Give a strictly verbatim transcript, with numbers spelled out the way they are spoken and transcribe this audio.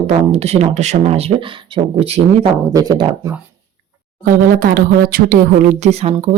বামুন তো সে নটার সময় আসবে, সব গুছিয়ে নিয়ে তারপর ওদেরকে ডাকবো। সকালবেলা তাড়াহুড়া ছুটে হলুদ দিয়ে স্নান করবো।